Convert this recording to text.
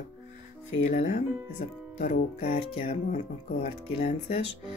Félelem, ez a taró kártyában a kard 9-es.